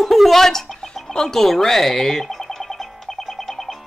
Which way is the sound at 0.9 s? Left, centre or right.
Centre.